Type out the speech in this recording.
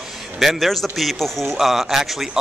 Then there's the people who actually